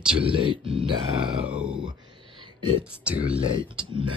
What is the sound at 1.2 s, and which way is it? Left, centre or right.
Speech, centre.